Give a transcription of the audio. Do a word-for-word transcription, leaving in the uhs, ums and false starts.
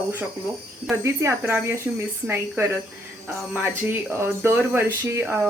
शकलो. कधीच यात्रा आम्ही अशी मिस नाही करत. अ, माझी अ, दरवर्षी अ,